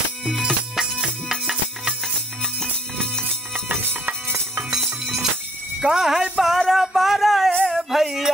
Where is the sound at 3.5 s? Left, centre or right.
Right.